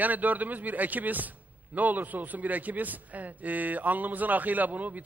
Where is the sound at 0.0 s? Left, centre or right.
Right.